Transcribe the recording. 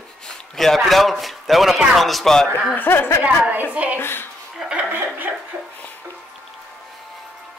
Okay, I put that one. That one I put on the spot. Spit out, I say.